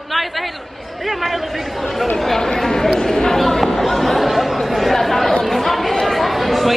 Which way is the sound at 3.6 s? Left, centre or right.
Centre.